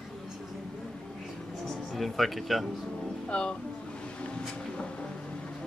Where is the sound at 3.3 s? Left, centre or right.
Centre.